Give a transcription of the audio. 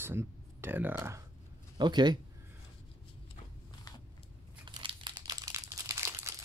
Antenna. Okay.